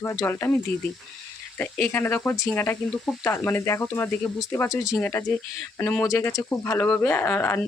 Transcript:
ধোয়া জলটা আমি দিয়ে দিই। তা এখানে দেখো ঝিঙাটা কিন্তু খুব মানে দেখো তোমরা দেখে বুঝতে পারছো ঝিঙাটা যে মানে মজে গেছে খুব ভালোভাবে। আর।